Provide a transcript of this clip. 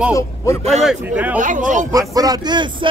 Wait. But I did say.